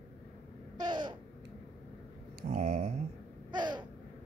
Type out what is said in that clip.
Aww.